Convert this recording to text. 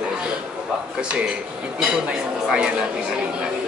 Kasi ito na yung kaya nating arena.